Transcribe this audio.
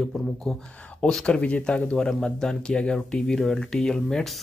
प्रमुख ऑस्कर विजेता के द्वारा मतदान किया गया और टीवी रॉयल्टी एलमेट्स।